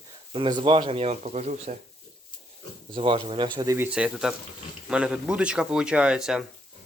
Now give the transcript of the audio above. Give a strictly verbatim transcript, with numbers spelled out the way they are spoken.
Ну, ми зважимо, я вам покажу все. Зважування. Ось дивіться, я тут. У мене тут будочка виходить.